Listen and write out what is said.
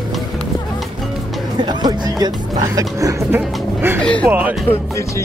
She gets stuck. Why?